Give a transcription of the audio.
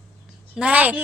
Nay.